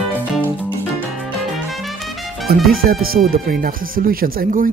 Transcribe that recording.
On this episode of Raynax's Solutions, I'm going